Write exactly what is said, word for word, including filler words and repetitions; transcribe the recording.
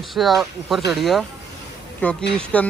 इससे ऊपर चढ़ी है क्योंकि इसके अंदर।